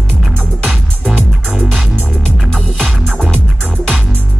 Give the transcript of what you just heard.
(no speech)